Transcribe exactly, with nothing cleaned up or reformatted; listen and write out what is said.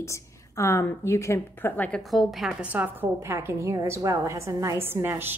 Um, you can put like a cold pack, a soft cold pack in here as well. It has a nice mesh.